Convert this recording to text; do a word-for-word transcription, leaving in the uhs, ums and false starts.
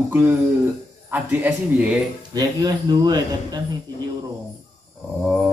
Google A D S iki piye? Ya iki wis duwe, tapi kan sing siji urung. Oh.